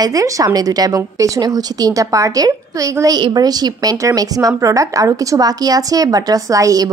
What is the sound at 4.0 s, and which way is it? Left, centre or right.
A woman's voice, right.